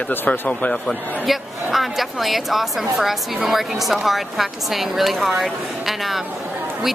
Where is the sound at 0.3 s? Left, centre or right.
Left.